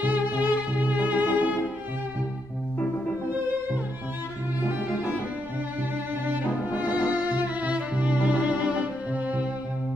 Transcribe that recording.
(no speech)